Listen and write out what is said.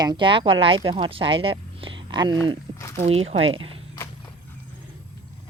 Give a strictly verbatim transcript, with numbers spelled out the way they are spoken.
งจากว่าไหลไปฮอดไสแล้ว อันปุ๋ยข่อย